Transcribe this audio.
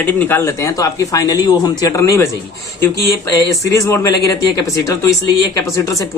निकाल लेते हैं तो आपकी फाइनली वो होम थिएटर नहीं बजेगी, क्योंकि ये सीरीज मोड में लगी रहती है कैपेसिटर, तो इसलिए ये कैपेसिटर से।